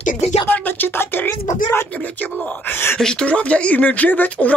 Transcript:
Где я должна читать ритм, убирать мне, блядь, тепло. Значит, уровня имидживец.